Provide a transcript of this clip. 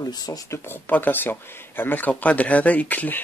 Le sens de propagation. عملك قادر هذا يكلح.